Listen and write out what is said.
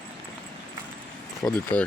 Ходить так.